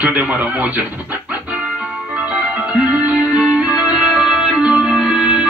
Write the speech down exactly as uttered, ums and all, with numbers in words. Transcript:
Twende mara moja.